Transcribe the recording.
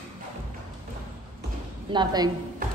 Nothing.